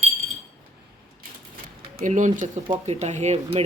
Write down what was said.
हे लोणच्याचं पॉकेट आहे.